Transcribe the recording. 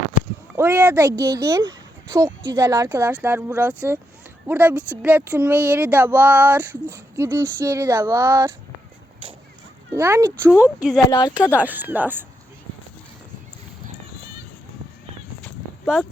Oraya da gelin. Çok güzel arkadaşlar burası. Burada bisiklet sürme yeri de var. Yürüyüş yeri de var. Yani çok güzel arkadaşlar. Bak.